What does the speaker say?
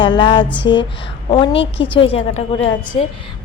মেলা আছে, অনেক কিছু এই জায়গাটা করে আছে।